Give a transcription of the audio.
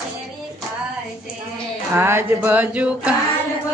આજ ભજુ કાલ.